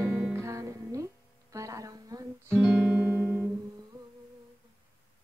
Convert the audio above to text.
Kinda neat, but I don't want to.